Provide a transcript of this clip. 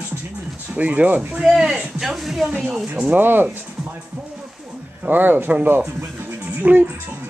What are you doing? Quit! Don't video me. I'm not. Alright, I turned off. Bleep.